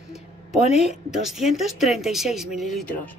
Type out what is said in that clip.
Pone 236 mililitros.